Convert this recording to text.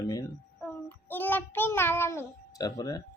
ইলাপিন আলামিন। তারপরে?